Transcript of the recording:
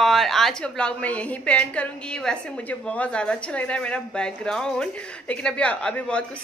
और आज का ब्लॉग मैं यहीं पे एंड करूंगी। वैसे मुझे बहुत ज़्यादा अच्छा लग रहा है मेरा बैकग्राउंड, लेकिन अभी बहुत कुछ।